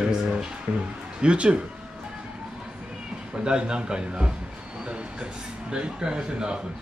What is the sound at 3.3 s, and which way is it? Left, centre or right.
A man's voice, centre.